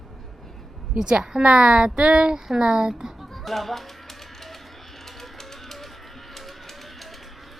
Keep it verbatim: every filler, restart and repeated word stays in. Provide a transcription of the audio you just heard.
유지야, 하나, 둘, 하나, 둘.